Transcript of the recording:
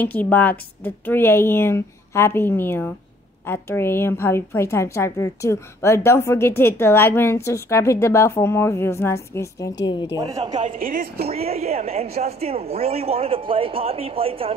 LankyBox, the 3 a.m. Happy Meal at 3 a.m. Poppy Playtime Chapter 2. But don't forget to hit the like button, subscribe, hit the bell for more views. Now let's get straight into the video. What is up, guys? It is 3 a.m. and Justin really wanted to play Poppy Playtime.